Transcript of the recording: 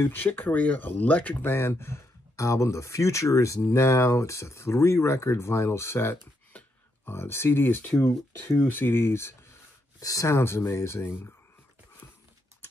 Chick Corea Elektric Band album, The Future Is Now. It's a 3-record vinyl set. The CD is two CDs. Sounds amazing.